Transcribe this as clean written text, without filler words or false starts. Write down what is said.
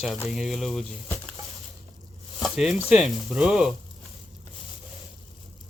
ভেঙে গেল বুঝি। Same same bro.